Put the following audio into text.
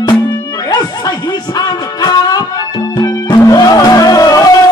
ये सही सांझ का।